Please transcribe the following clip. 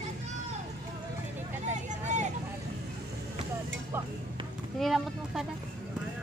Sini rambutmu sana.